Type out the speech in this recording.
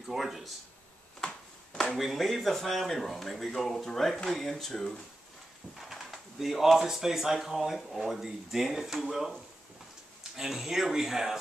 Gorgeous. And we leave the family room and we go directly into the office space, I call it, or the den, if you will. And here we have